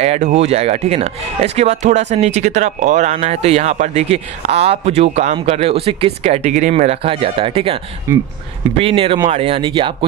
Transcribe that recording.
Add हो जाएगा, ठीक है ना। इसके बाद थोड़ा सा नीचे की तरफ और आना है तो यहाँ पर देखिए आप जो काम कर रहे हो उसे किस कैटेगरी में रखा जाता है, ठीक है। विनिर्माण यानी कि आपको।